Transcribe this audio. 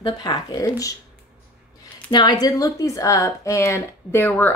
the package. Now, I did look these up, and there were